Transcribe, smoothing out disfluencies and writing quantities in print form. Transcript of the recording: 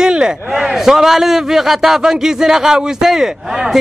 Leh Soomaalidii fiiqataa fankiisina qaawisaye.